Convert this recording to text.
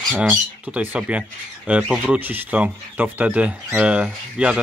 Tutaj sobie powrócić, to wtedy wjadę.